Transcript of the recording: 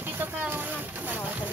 Cada uno. Bueno,